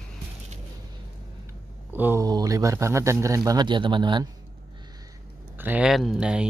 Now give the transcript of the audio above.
Oh, lebar banget dan keren banget ya teman-teman. Keren. Nah,